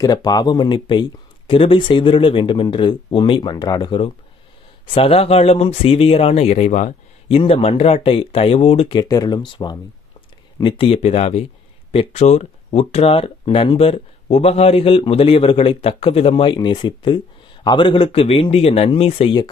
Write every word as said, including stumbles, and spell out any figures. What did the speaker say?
பாவ மன்னிப்பை கிருபை செய்திருள வேண்டுமென்று உம்மை மன்றாடுகிறோம். சதாகாலமும் சீவியரான இறைவா, இந்த மன்றாட்டை தயவோடு கேட்டருளும் சுவாமி. நித்திய பிதாவே, பெற்றோர், உற்றார், நண்பர், உபகாரிகள் முதலியவர்களை தக்க விதமாய் நேசித்து அவர்களுக்கு வேண்டிய நன்மை செய்ய.